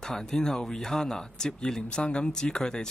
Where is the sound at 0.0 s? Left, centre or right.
Centre.